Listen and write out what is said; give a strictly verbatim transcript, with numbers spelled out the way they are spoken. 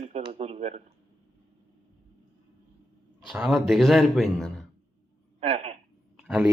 కదా గురుగారు. చాలా దిగజారిపోయింది నాన్న. వాళ్ళు.